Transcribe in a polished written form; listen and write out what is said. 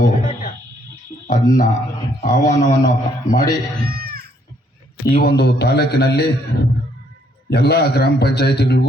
ಅದನ್ನು ಆಹ್ವಾನವನ್ನು ಮಾಡಿ ಈ ಒಂದು ತಾಲೂಕಿನಲ್ಲಿ ಎಲ್ಲ ಗ್ರಾಮ ಪಂಚಾಯಿತಿಗಳಿಗೂ.